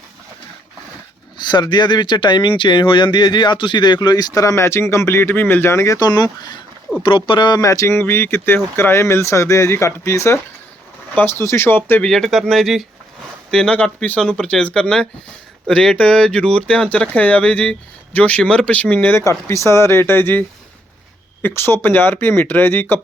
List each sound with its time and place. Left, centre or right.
1.4 s speech: left
6.0 s speech: left
7.3 s speech: left
7.6 s speech: left
12.0 s speech: centre
13.5 s speech: centre
19.2 s speech: left
21.4 s speech: left